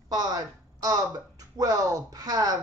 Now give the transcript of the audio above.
5 of 12, Pav.